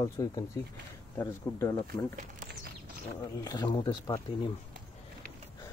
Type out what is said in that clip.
Also you can see there is good development. I'll remove this parthenium.